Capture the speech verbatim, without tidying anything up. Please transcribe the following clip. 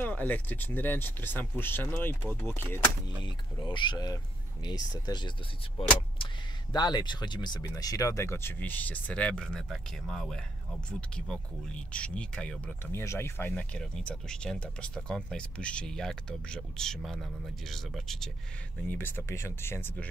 No, elektryczny ręczny, który sam puszcza, no i podłokietnik, proszę. Miejsce też jest dosyć sporo. Dalej przechodzimy sobie na środek, oczywiście srebrne takie małe obwódki wokół licznika i obrotomierza i fajna kierownica tu ścięta, prostokątna i spójrzcie, jak dobrze utrzymana. Mam nadzieję, że zobaczycie. No niby sto pięćdziesiąt tysięcy, duży.